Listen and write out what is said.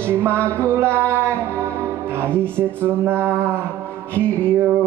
しまうくらい大切な日々を。